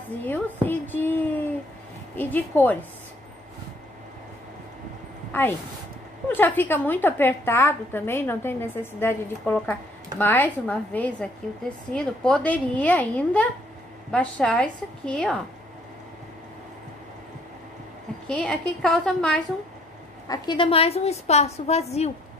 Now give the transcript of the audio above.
Vazios e de cores. Aí, como já fica muito apertado também, não tem necessidade de colocar mais uma vez aqui o tecido. Poderia ainda baixar isso aqui, ó. Aqui causa mais um, aqui dá mais um espaço vazio.